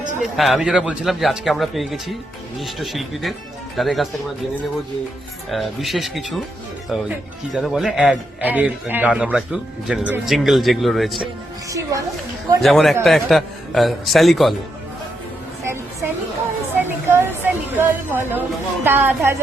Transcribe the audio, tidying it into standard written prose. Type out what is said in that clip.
হ্যাঁ, আমি যেটা বলছিলাম যে আজকে আমরা পেয়ে গেছি বিশিষ্ট শিল্পীদের, যাদের কাছ থেকে আমরা জেনে নেব যে বিশেষ কিছু ওই কি যেন বলে অ্যাডের গান আমরা একটু জেনে নেবো, জিঙ্গল যেগুলো রয়েছে। যেমন একটা স্যালিকল। স্যালিকল স্যালিকল স্যালিকল মলম দাদা।